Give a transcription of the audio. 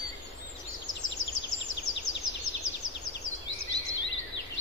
(no speech)